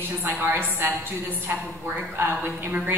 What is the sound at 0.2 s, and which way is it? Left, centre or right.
Speech, right.